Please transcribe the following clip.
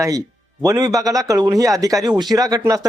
नाही. वन विभागाला कळवूनही अधिकारी उशिरा घटनास्थळी.